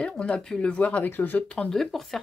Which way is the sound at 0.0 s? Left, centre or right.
Left.